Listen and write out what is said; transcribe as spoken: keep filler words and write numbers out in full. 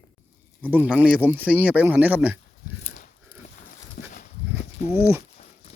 มาเบื้องหลังนี่ผมใส่เงี้ยไปของหันนี่ครับเนี่ย โอ้